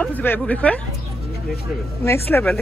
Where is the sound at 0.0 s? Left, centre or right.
Centre.